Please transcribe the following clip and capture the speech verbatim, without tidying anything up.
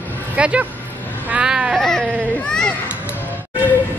Go jump. Nice.